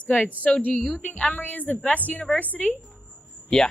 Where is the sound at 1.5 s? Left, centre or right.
Left.